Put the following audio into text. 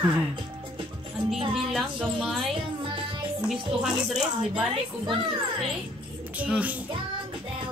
Ang DB lang gamay. Imbis 200, nibalik og 150. Sus.